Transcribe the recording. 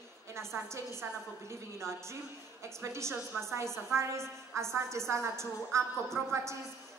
And asanteni sana for believing in our dream. Expeditions Masai Safaris, asante sana to Amco Properties.